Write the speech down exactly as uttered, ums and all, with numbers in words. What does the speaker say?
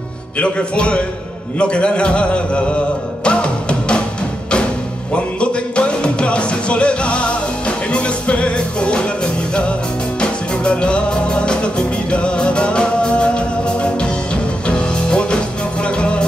De lo que fue no queda nada. Cuando te encuentras en soledad, en un espejo la realidad se nublará hasta tu mirada. Puedes naufragar.